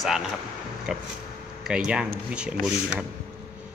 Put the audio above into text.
สานนะครับ กับ ไก่ย่างวิเชียรบุรีนะครับ